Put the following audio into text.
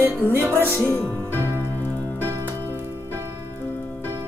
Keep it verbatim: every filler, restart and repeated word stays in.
Не проси.